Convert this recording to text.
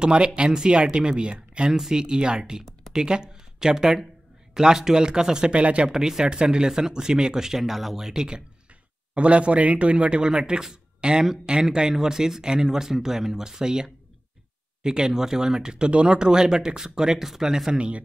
तुम्हारे NCERT में भी है, NCERT, ठीक है। Chapter class 12th का सबसे पहला chapter he sets and relation, उसी में ये क्वेश्चन डाला हुआ है, ठीक है। अब बोला for any two invertible matrix M n का inverse is n inverse into m inverse, सही है, ठीक है। इन्वर्टेबल मैट्रिक्स तो दोनों ट्रू है but correct explanation नहीं है।